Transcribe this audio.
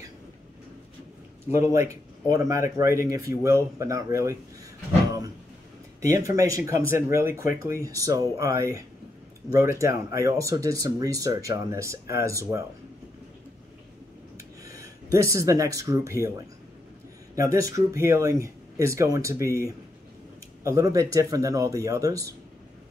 Little like automatic writing, if you will, but not really. The information comes in really quickly, so I wrote it down. I also did some research on this as well. This is the next group healing. Now, this group healing is going to be a little bit different than all the others.